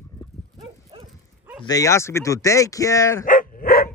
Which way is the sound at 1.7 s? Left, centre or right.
Centre.